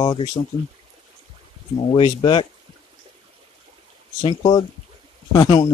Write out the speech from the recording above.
Or something from a ways back. Sink plug? I don't know.